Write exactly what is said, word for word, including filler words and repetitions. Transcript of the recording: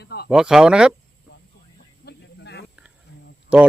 บอกเขานะครับ ต่อ